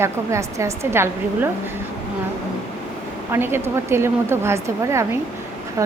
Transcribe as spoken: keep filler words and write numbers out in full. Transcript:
দেখো, আস্তে আস্তে ডালপুরিগুলো, অনেকে তোমার তেলের মধ্যে ভাজতে পারে, আমি।